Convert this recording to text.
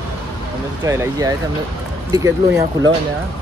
हमने सोचा LIG आए थे, हमने डिकेथलॉन यहाँ खुला हुआ है।